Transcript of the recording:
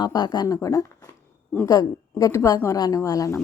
ఆ పాకాన్ని కూడా ఇంకా గట్టి పాకం రానివ్వాలన్నమాట.